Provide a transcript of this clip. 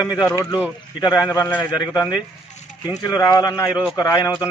మీద రోడ్లు ఈటల రాజేందర్ అనేది జరుగుతుంది. పింఛన్లు రావాలన్నా ఈరోజు ఒక రాయినవుతున్న.